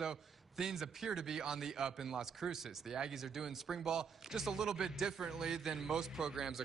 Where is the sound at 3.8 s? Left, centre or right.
Right.